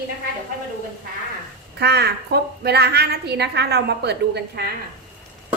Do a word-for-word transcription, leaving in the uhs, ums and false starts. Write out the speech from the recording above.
นะคะ เดี๋ยวค่อยมาดูกันค่ะ ค่ะ ครบเวลา ห้า นาทีนะคะ เรามาเปิดดูกันค่ะ